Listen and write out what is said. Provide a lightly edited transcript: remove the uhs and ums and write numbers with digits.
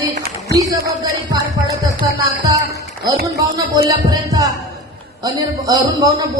ती जबाबदारी पार पाडत असताना आता अरुण भाऊना बोलल्यापर्यंत, अरुण भाऊना.